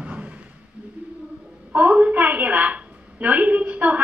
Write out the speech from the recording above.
ホーム階では乗り口と。